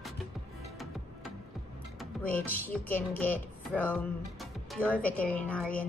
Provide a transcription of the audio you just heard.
which you can get from your veterinarian.